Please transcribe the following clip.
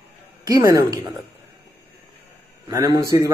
की मैंने उनकी मदद। मैंने मुंशी।